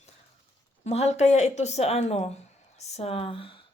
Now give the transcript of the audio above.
Mahal kaya ito sa ano, sa